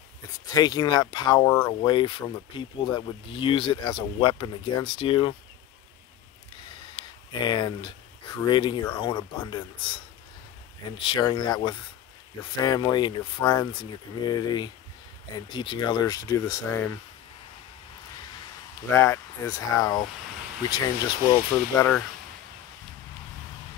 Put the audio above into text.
It's taking that power away from the people that would use it as a weapon against you and creating your own abundance and sharing that with your family and your friends and your community and teaching others to do the same. That is how we change this world for the better.